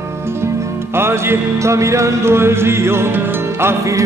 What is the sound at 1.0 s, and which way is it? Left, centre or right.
Music, right.